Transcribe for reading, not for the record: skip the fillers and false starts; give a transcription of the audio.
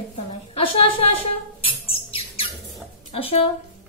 আসো আসো আসো আসো।